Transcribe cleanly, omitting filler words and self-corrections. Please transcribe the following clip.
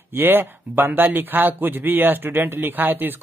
ये बंदा लिखा है कुछ भी या स्टूडेंट लिखा है तो इसको।